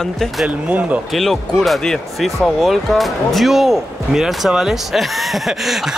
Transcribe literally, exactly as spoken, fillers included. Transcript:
Del mundo. Qué locura, tío. FIFA World Cup. ¡Dios! Mirad, chavales.